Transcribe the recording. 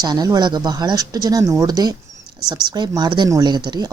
Channel ಒಳಗೆ ಬಹಳಷ್ಟು ಜನ ನೋಡದೆ, ಸಬ್ಸ್ಕ್ರೈಬ್ ಮಾಡದೆ ನೋಡ್ಲಿಕತ್ತೀರಿ.